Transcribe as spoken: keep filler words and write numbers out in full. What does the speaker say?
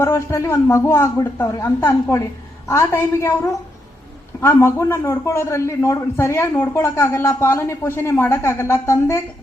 ಬರುವಷ್ಟರಲ್ಲಿ ಒಂದು ಮಗು ಆಗ್ಬಿಡುತ್ತವ್ರಿ ಅಂತ ಅನ್ಕೊಳ್ಳಿ. ಆ ಟೈಮಿಗೆ ಅವರು ಆ ಮಗುನ ನೋಡ್ಕೊಳ್ಳೋದ್ರಲ್ಲಿ ನೋಡ್ ಸರಿಯಾಗಿ ನೋಡ್ಕೊಳಕ್ಕಾಗಲ್ಲ, ಪಾಲನೆ ಪೋಷಣೆ ಮಾಡೋಕ್ಕಾಗಲ್ಲ. ತಂದೆ.